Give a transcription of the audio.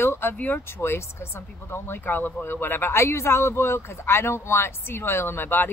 Of your choice, because some people don't like olive oil, whatever. I use olive oil because I don't want seed oil in my body.